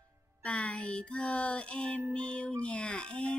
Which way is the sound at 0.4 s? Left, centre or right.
Left.